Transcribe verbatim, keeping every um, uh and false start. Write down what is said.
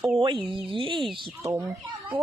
โอ้ยขี้ตม